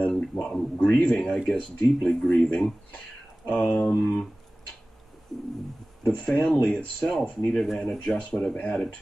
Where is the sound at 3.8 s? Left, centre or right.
Left.